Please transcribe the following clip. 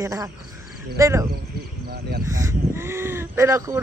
Thế nào? Đây là khu.